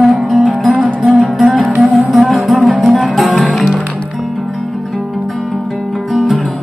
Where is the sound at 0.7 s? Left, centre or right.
Right.